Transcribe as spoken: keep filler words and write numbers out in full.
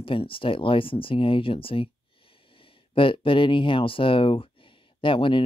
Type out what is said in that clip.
Independent State Licensing Agency. But, but anyhow, so that went in.